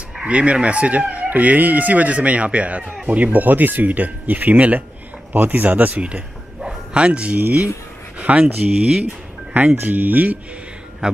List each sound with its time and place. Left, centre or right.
0.2 s speech: right